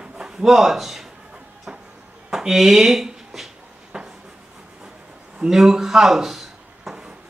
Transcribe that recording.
Was a new house.